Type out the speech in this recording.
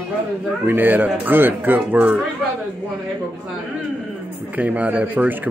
We had a good, good word. We came out of that first.